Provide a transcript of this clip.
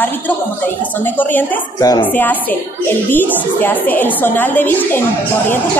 Árbitros, como te dije, son de Corrientes. Claro. Se hace el beach, se hace el zonal de beach en Corrientes.